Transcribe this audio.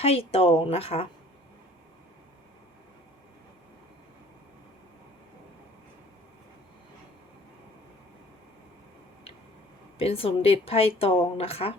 ไพ่ตองนะคะ เป็นสมเด็จไพ่ตองนะคะ